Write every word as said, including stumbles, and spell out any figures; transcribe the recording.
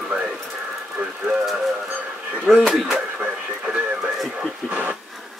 Me, 'cause, uh, she said Ruby. she'd text me if she could hear me.